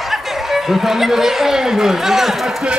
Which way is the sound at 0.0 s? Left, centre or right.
Centre.